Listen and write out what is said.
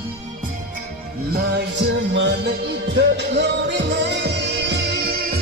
ꯂꯥꯏꯖ ꯃꯥꯅ ꯏꯊꯛ ꯂꯧꯔꯤꯉꯩ꯫